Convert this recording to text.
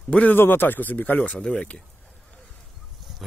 Бери додому на тачку собі колеса, диви які.